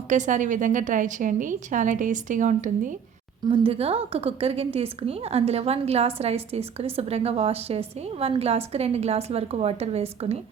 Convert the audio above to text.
ఒక్కసారి ఈ విధంగా ట్రై చేయండి, చాలా టేస్టీగా ఉంటుంది. ముందుగా ఒక కుక్కర్ గిన్నె తీసుకుని అందులో 1 గ్లాస్ రైస్ తీసుకుని శుభ్రంగా వాష్ చేసి 1 గ్లాస్కి 2 గ్లాసుల వరకు వాటర్ వేసుకుని.